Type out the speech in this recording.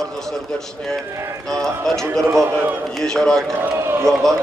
Bardzo serdecznie na meczu derbowym Jeziorak Iława.